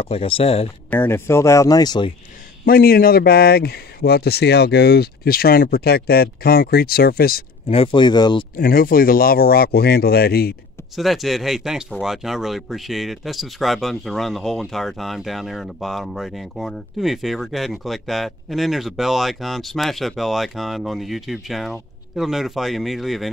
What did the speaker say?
Like I said, and it filled out nicely. Might need another bag. We'll have to see how it goes. Just trying to protect that concrete surface, and hopefully the lava rock will handle that heat. So that's it. Hey, thanks for watching. I really appreciate it. That subscribe button's been running the whole entire time down there in the bottom right-hand corner. Do me a favor, go ahead and click that. And then there's a bell icon. Smash that bell icon on the YouTube channel. It'll notify you immediately of any